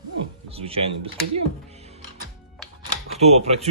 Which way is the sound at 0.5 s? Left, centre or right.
Centre.